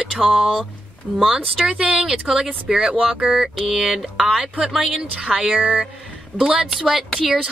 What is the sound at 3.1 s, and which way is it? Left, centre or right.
Speech, right.